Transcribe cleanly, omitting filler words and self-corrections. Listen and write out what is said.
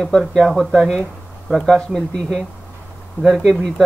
पर क्या होता है? प्रकाश मिलती है। घर के भीतर।